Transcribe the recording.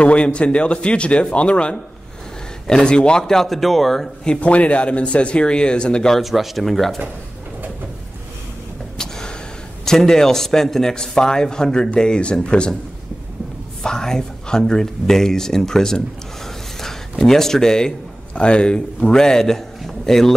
William Tyndale, the fugitive on the run. And as he walked out the door, he pointed at him and says, "Here he is," and the guards rushed him and grabbed him. Tyndale spent the next 500 days in prison. 500 days in prison. And yesterday, I read a